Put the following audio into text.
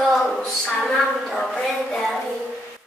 Dolu sa nám dobre darí.